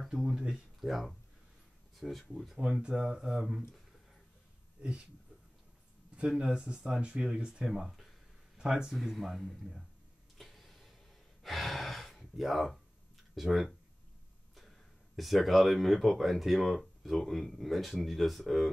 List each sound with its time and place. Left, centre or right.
0.0 s speech: centre
2.6 s speech: centre
6.1 s speech: centre
10.3 s a sound: centre
11.4 s gasp: centre
13.3 s speech: centre
15.1 s speech: centre